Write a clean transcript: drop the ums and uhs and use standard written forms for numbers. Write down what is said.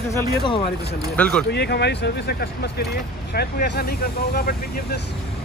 तसल्ली है तो हमारी तसल्ली है। बिल्कुल। तो ये एक हमारी सर्विस है कस्टमर्स के लिए, शायद कोई ऐसा नहीं करता होगा, but we give this.